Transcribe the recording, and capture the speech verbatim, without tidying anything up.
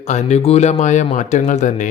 അനുകൂലമായ മാറ്റങ്ങൾ തന്നെ.